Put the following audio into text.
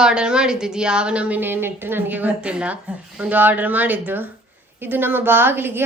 Order ಮಾಡಿದ್ದು, ಇದು ಯಾವ ನಮೂನೆ ನೆಟ್ಟು ನನಗೆ ಗೊತ್ತಿಲ್ಲ. ಒಂದು ಆರ್ಡರ್ ಮಾಡಿದ್ದು. ಇದು ನಮ್ಮ ಬಾಗಿಲಿಗೆ.